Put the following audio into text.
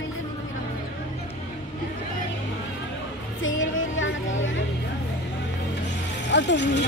शेर वेर जाना चाहिए ना। और तुम।